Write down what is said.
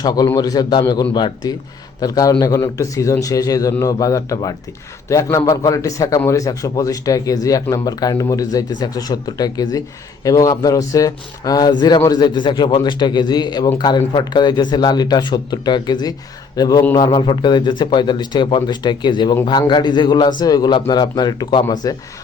সকল মরিচের দাম এখন বাড়তি, তার কারণ এখন একটু সিজন শেষ, এই জন্য বাজারটা বাড়তি। তো 1 নাম্বার কোয়ালিটি সেকা মরিচ 125 টাকা কেজি, 1 নাম্বার কারেন্ট মরিচ যাইতেছে 170 টাকা কেজি, এবং আপনার হচ্ছে জিরা মরিচ যাইতেছে 150 টাকা কেজি, এবং কারেন্ট ফটকা যাইতেছে লালিটা 70 টাকা কেজি, এবং নর্মাল ফটকা যাইতেছে 45 টাকা 50 টাকা কেজি, এবং ভাঙ্গাড়ি যেগুলো আছে ওইগুলো আপনার একটু কম আছে।